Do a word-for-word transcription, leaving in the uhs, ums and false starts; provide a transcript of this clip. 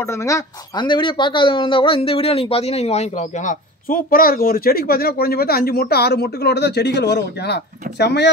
போட்டிருந்தேங்க. அந்த வீடியோ பார்க்காதவங்க இருந்தால் கூட இந்த வீடியோ நீங்கள் பார்த்தீங்கன்னா நீங்கள் வாங்கிக்கலாம், ஓகேங்களா? சூப்பராக இருக்கும். ஒரு செடிக்கு பார்த்தீங்கன்னா குறைஞ்சபட்சம் அஞ்சு மொட்டு ஆறு மொட்டுகளோட தான் செடிகள் வரும், ஓகேங்களா? செம்மையாக.